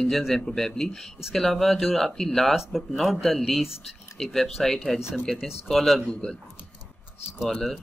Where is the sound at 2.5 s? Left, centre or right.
Centre.